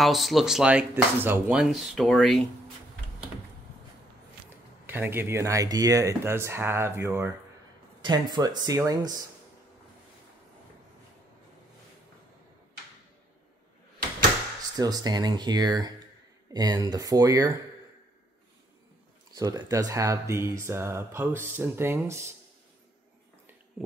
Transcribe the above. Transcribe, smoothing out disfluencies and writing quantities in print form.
House looks like. This is a one-story. Kind of give you an idea. It does have your 10-foot ceilings. Still standing here in the foyer. So that does have these posts and things.